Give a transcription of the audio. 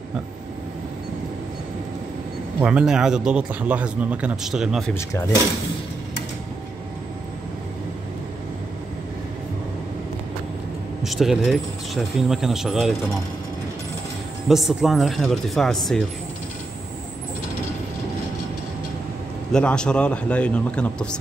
وعملنا إعادة ضبط، رح نلاحظ إنه المكنة بتشتغل ما في مشكلة عليها. نشتغل هيك، شايفين المكنة شغالة تمام. بس طلعنا نحن بارتفاع السير لل10 رح نلاقي إنه المكنة بتفصل.